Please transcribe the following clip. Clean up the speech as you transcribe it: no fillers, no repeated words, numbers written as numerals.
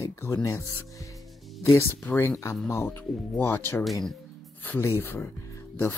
Goodness, this bring a mouth watering flavor. The